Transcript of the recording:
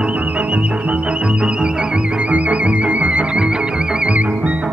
(no speech)